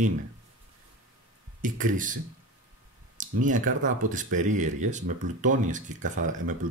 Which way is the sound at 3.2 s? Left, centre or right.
Right.